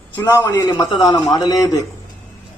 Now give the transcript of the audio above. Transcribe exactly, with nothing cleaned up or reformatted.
ಚುನಾವಣೆಯಲ್ಲಿ ಮತದಾನ ಮಾಡಲೇಬೇಕು.